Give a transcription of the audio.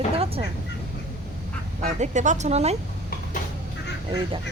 দেখতে পাচ্ছ? দেখতে পাচ্ছ না নাই? এই দেখো।